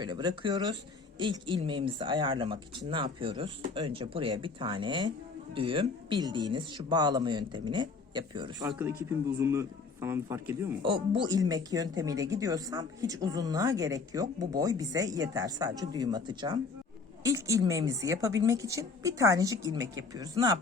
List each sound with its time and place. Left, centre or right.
0.0 s speech: centre
10.8 s speech: right